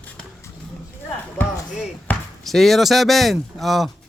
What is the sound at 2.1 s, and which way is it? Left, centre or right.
Basketball bounce, centre.